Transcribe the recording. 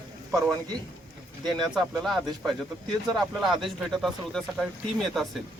परवानगी देण्याचा आपल्याला आदेश पाहिजे. तर ते जर आपल्याला आदेश भेटत असेल, उद्या सकाळी टीम येत असेल.